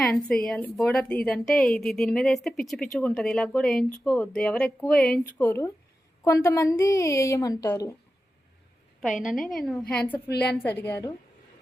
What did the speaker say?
Hands వేయాలి. Border ఇదంటే ఇది దీని మీద వేస్తే పిచ్చి పిచ్చిగా ఉంటుంది. ఇలా కూడా వేయించుకోవద్దు, ఎవరు ఎక్కువ వేయించుకోరు, కొంతమంది వేయమంటారు. పైననే నేను hands full hands అడిగారు.